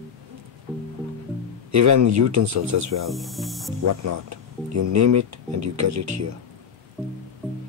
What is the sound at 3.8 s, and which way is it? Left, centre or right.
Speech, right.